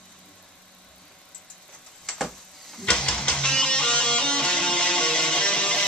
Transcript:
(no speech)